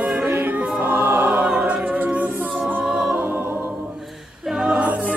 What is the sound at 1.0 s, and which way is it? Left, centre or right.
Choir, right.